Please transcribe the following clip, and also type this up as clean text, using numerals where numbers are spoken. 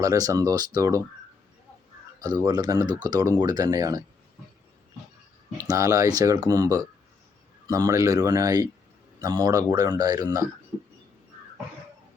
വളരെ സന്തോഷത്തോടും അതുപോലെ തന്നെ ദുഃഖത്തോടും കൂടി തന്നെയാണ്. 4 ആഴ്ചകൾക്ക് മുമ്പ് നമ്മളിൽ ഒരുവനായി നമ്മോടെ കൂടെ ഉണ്ടായിരുന്ന.